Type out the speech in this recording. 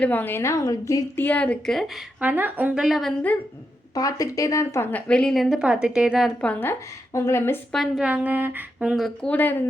ஏன்னா அவங்களுக்கு கில்ட்டியாக இருக்குது. ஆனால் உங்களை வந்து பார்த்துக்கிட்டே தான் இருப்பாங்க, வெளியிலேருந்து பார்த்துட்டே தான் இருப்பாங்க. உங்களை மிஸ் பண்ணுறாங்க, உங்கள் கூட.